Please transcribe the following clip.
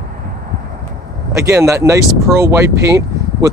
Again, that nice pearl white paint with